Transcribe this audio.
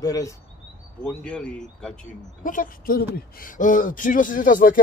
Bere z pondělí Kačenka. No tak to je dobrý. Přijdu asi zítra s vlekem.